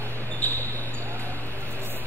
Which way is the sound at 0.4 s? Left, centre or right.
Left.